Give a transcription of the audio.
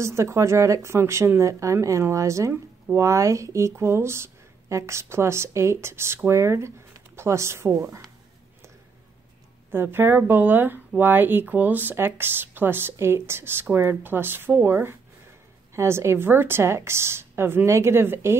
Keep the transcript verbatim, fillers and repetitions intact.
This is the quadratic function that I'm analyzing. Y equals x plus eight squared plus four. The parabola y equals x plus eight squared plus four has a vertex of negative eight.